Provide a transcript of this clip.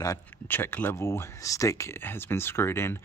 Our check level stick has been screwed in.